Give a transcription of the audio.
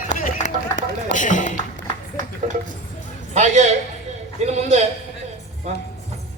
ಹಾಗೆ ಇನ್ನು ಮುಂದೆ.